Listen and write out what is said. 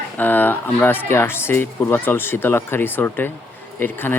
আমরা আজকে আসছি পূর্বাচল শীতলক্ষ্যা রিসোর্টে। এখানে।